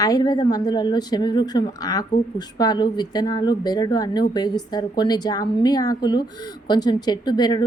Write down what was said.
ఆయుర్వేద మందులలో శమీవృక్షం ఆకు, పుష్పాలు, విత్తనాలు, బెరడు అన్నీ ఉపయోగిస్తారు. కొన్ని జమ్మి ఆకులు, కొంచెం చెట్టు బెరడు.